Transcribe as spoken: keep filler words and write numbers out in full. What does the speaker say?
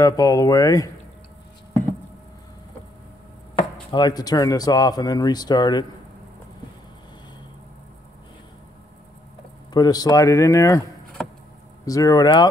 Up all the way. I like to turn this off and then restart it. Put a slide it in there, zero it out.